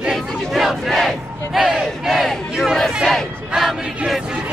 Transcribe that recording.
Kids did you kill today? Hey, hey, USA! How many kids did you